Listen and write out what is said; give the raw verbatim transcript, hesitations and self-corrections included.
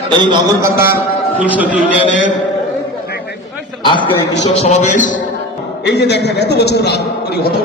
এই নগরকান্দার ফুলসজ্জি ইউনিয়নের আজকের এই কৃষক সমাবেশ, এই যে দেখেন এত বছর রাত করি।